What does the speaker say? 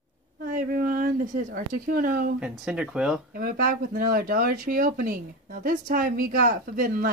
Hi everyone, this is Articuno and Cyndaquil, and we're back with another Dollar Tree opening. Now this time we got Forbidden Light.